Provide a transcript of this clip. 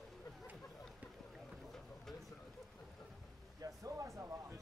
Ja, sowas aber.